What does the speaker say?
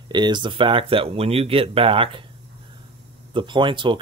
is the fact that when you get back, the points will